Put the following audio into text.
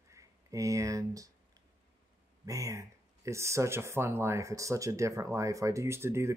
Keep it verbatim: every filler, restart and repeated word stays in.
And man, it's such a fun life. It's such a different life. I used to do the